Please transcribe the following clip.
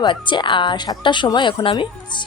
বাজছে, আর 7টার সময় এখন আমি।